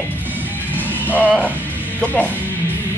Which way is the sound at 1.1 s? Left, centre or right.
Centre.